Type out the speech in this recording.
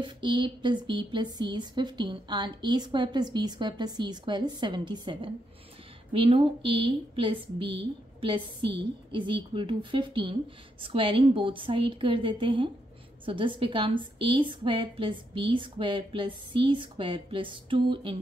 If a plus b plus c is 15 and a square plus b square plus c square is 77. We know a plus b plus c is equal to 15. Squaring both side कर देते हैं. So this becomes a square plus b square plus c square plus 2.